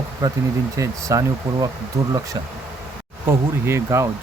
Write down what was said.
लोकप्रतिनिधींचे जाणीवपूर्वक दुर्लक्ष. पहूर हे गाव.